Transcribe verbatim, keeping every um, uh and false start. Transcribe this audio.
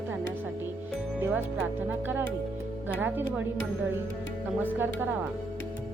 राहण्यासाठी देवास प्रार्थना करावी. घरातील वडील मंडळी नमस्कार करावा.